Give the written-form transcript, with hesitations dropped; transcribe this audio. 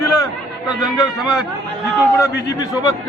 दिलं तर धनगर समाज इथून पुढे बीजेपी सोबत.